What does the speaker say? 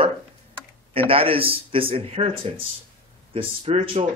And that is this inheritance, this spiritual